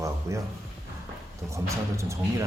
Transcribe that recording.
같고요. 또 검사도 좀 정밀하게.